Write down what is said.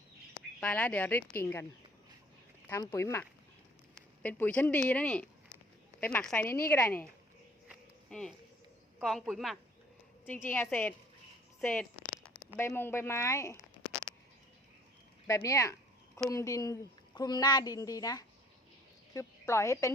ไปแล้วเดี๋ยวรีบกิ่งกัน ทำปุ๋ยหมัก เป็นปุ๋ยชั้นดีนะนี่ ไปหมักใส่ในนี่ก็ได้นี่ นี่ กองปุ๋ยหมัก จริงๆอะเศษ ใบมงใบไม้ แบบเนี้ยคลุมดินคลุมหน้าดินดีนะ คือปล่อยให้เป็น